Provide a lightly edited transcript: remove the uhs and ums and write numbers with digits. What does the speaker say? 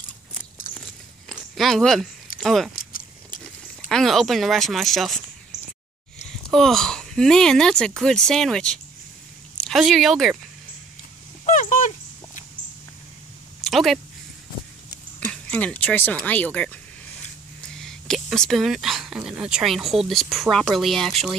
Oh, good. Okay. I'm going to open the rest of my stuff. Oh, man, that's a good sandwich. How's your yogurt? Oh, good. Okay. I'm going to try some of my yogurt. Get my spoon. I'm going to try and hold this properly, actually.